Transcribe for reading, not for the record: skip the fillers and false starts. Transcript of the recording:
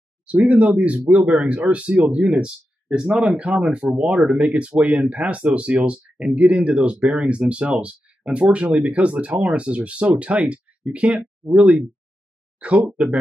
So even though these wheel bearings are sealed units, it's not uncommon for water to make its way in past those seals and get into those bearings themselves. Unfortunately, because the tolerances are so tight, you can't really coat the